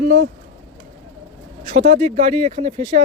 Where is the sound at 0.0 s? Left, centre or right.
Right.